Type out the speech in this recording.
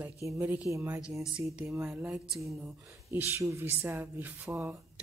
Like a medical emergency, they might like to issue visa before.